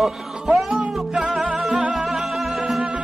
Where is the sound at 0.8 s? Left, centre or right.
Centre.